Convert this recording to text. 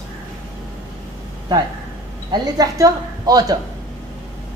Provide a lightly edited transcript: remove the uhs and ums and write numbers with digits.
طيب، اللي تحته auto.